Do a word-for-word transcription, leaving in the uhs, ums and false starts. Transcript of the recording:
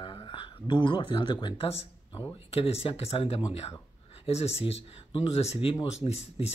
duro, al final de cuentas, ¿no? Y que decían que estaba endemoniado. Es decir, no nos decidimos ni, ni